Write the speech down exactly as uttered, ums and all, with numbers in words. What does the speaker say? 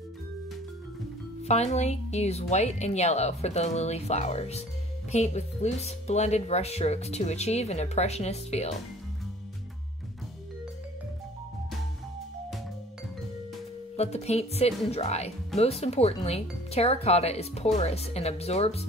Finally, use white and yellow for the lily flowers. Paint with loose, blended brushstrokes to achieve an impressionist feel. Let the paint sit and dry. Most importantly, terracotta is porous and absorbs